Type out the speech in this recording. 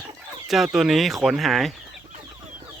เจ้าตัวนี้ขนหาย